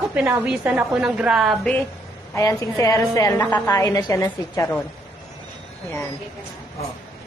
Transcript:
Pinawisan ako ng grabe. Ayan, si Ercel, nakakain na siya ng chicharon. Ayan.